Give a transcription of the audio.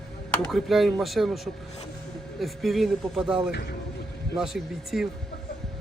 Укріпляємо машину, щоб FPV не попадали в наших бійців.